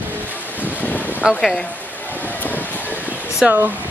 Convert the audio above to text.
Okay. So